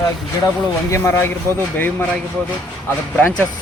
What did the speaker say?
ಗಿಡಗಳು, ಹೊಂಗೆ ಮರ ಆಗಿರ್ಬೋದು, ಬೇವಿನ ಮರ ಆಗಿರ್ಬೋದು, ಅದ್ರ ಬ್ರಾಂಚಸ್.